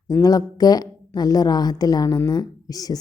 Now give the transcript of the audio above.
നിങ്ങളൊക്കെ നല്ല റാഹത്തിലാണെന്ന് വിശ്വസിക്കുന്നു.